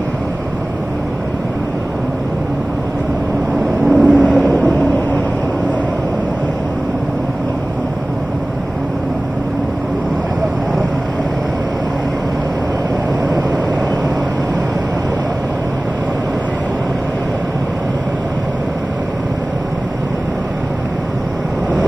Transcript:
(no speech)